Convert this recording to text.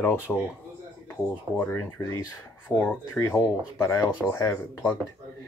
It also pulls water in through these three holes, but I also have it plugged.